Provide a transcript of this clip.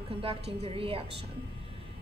Conducting the reaction.